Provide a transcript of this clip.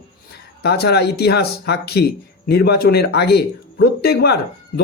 তাছাড়া ইতিহাস সাক্ষী, নির্বাচনের আগে প্রত্যেকবার।